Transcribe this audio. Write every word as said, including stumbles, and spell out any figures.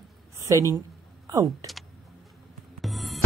signing out.